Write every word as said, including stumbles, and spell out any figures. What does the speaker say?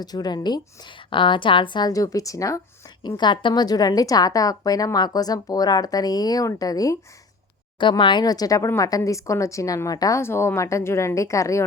చూడండి, చాలాసార్లు చూపించిన. ఇంకా అత్తమ్మ చూడండి, చాత కాకపోయినా మా కోసం పోరాడుతూనే ఉంటుంది. ఇంకా మా ఆయన వచ్చేటప్పుడు మటన్ తీసుకొని వచ్చిందనమాట. సో మటన్ చూడండి, కర్రీ.